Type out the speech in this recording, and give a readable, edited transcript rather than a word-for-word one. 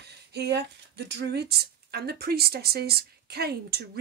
Here, the Druids and the priestesses came to